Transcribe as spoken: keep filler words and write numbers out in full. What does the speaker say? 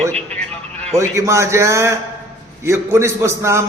होय. होय की माझ्या एकोणीस पासून.